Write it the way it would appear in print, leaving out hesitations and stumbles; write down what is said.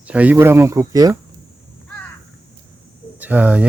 자, 잎을 한번 볼게요. 자,